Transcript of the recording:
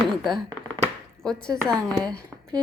고추장을.